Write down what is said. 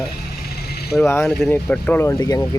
ഒരു വാഹനത്തിന് പെട്രോൾ വണ്ടിക്ക് ഞങ്ങൾക്ക്.